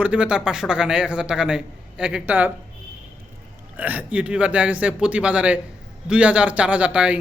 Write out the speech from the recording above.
করে দিবে, তার 500 টাকা নেয়, 1000 টাকা নেয়। এক একটা ইউটিউবার দেখা গেছে প্রতি বাজারে 2000 4000 টাকা।